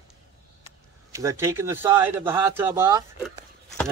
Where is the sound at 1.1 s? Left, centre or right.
Centre.